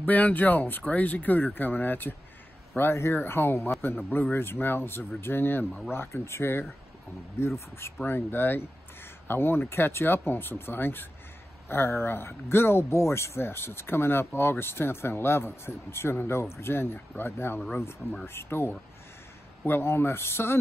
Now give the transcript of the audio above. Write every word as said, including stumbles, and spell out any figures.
Ben Jones, Crazy Cooter, coming at you right here at home up in the Blue Ridge Mountains of Virginia in my rocking chair on a beautiful spring day. I wanted to catch you up on some things. Our uh, Good Old Boys Fest, it's coming up August tenth and eleventh in Shenandoah, Virginia, right down the road from our store. Well, on the Sunday,